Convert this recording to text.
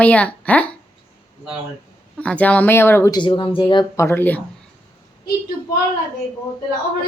মাইয়া, হ্যাঁ আচ্ছা, আমার মাইয়া আবার উঠেছে, আমি জায়গা পাউডার লিয়া। একটু পর লাগাইবো তাহলে।